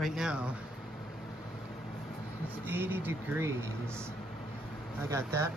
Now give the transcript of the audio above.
Right now, it's 80 degrees. I got that